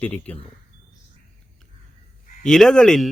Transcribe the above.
ഇരിക്കുന്നു. ഇലകളിൽ.